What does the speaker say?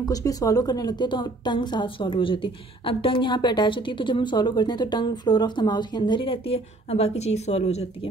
कुछ भी स्वॉलो करने लगते हैं तो टंग साथ स्वॉलो हो जाती है। अब टंग यहाँ पे अटैच होती है, तो जब हम स्वॉलो करते हैं तो tongue floor of the mouth के अंदर ही रहती है और बाकी चीज़ स्वॉलो हो जाती है।